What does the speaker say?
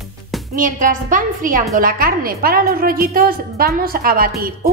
Mientras va enfriando la carne para los rollitos, vamos a batir.